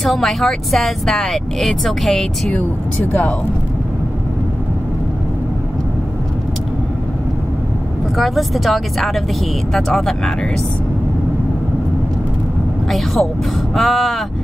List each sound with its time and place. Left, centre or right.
0.0 s speech: centre
3.1 s speech: left
8.2 s speech: centre
12.9 s speech: centre